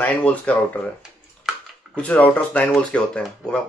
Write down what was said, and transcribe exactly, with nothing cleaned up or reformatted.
Nine volts का router है। कुछ routers nine volts के होते हैं, वो मैं।